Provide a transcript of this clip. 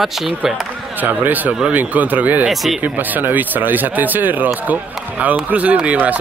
A 5. Ci ha preso proprio in contropiede, sì, qui Bassone ha visto la disattenzione del Rosco, ha concluso di prima.